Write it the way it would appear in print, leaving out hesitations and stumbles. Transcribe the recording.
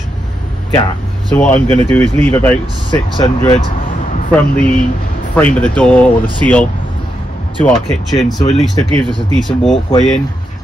gap. So what I'm going to do is leave about 600 from the frame of the door or the seal to our kitchen, so at least it gives us a decent walkway in.